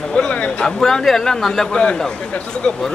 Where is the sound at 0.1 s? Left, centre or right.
Left.